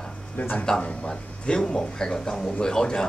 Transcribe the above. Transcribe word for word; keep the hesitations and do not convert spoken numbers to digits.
Anh Tần mà thiếu một hoặc là cần một người hỗ trợ.